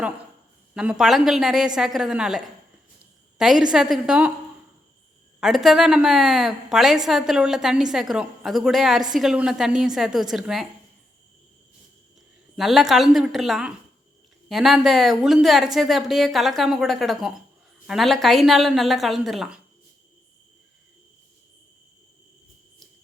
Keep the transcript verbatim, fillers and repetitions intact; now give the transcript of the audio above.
நம்ம பழங்கள் நிறைய சேர்க்குறதுனால தயிர் சேர்த்துக்கிட்டோம். அடுத்ததாக நம்ம பழைய சாதத்தில் உள்ள தண்ணி சேர்க்குறோம். அது கூட அரிசி கழுவுன தண்ணியும் சேர்த்து வச்சுருக்கிறேன். நல்லா கலந்து விட்டுடலாம். ஏன்னா அந்த உளுந்து அரைச்சது அப்படியே கலக்காமல் கூட கிடக்கும். அதனால் கைனால் நல்லா கலந்துடலாம்.